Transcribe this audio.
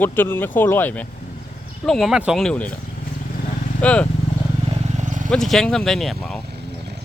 กดจนแมคโครลอยไหม ลงประมาณ2 นิ้วนี่แหละ เออ มันสิแข็งส่ำใดเนี่ยหมอ